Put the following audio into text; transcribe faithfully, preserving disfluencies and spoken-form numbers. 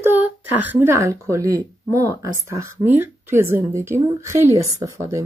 تخمیر الکلی، ما از تخمیر توی زندگیمون خیلی استفاده.